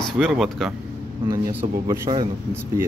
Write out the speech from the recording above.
Выработка, она не особо большая, но в принципе есть.